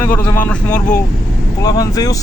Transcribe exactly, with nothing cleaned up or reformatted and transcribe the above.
করো যে মানুষ মরবো, পোলাপান যে।